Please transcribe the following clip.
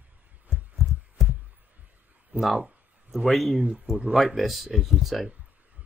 Now, the way you would write this is you'd say